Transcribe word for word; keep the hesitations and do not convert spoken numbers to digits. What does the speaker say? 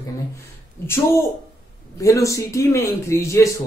जो वेलोसिटी में इंक्रीजेस हो।